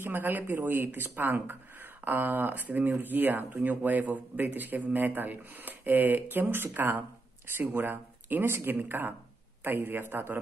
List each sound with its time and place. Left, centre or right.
0.0 s a man's voice: right